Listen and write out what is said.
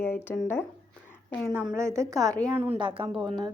ആയിട്ടുണ്ട്. ഇനി നമ്മളിത് കറിയാണ് ഉണ്ടാക്കാൻ പോകുന്നത്.